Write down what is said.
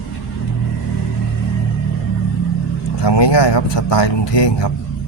ทำง่ายๆครับสไตล์ลุงเท่งครับ